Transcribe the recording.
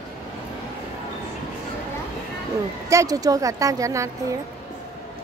Caij tsuag tsuag kom tag nrho nas this.